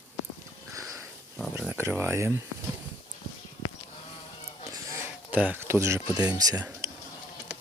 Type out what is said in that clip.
Добре, накриваємо. Так, тут вже подивимося.